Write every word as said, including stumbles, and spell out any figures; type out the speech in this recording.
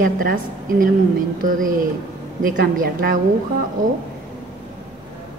Atrás en el momento de, de cambiar la aguja o.